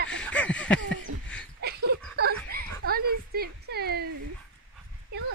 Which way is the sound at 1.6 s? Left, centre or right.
Right.